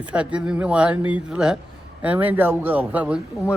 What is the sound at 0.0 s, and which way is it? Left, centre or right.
Mantra, centre.